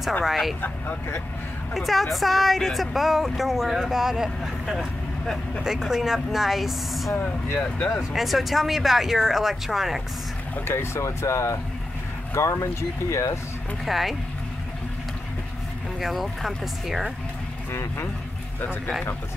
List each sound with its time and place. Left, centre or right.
0.2 s speech: centre
0.6 s speech: left
1.7 s speech: centre
8.1 s speech: centre
10.7 s speech: left
12.4 s speech: left
13.8 s speech: centre
16.0 s speech: centre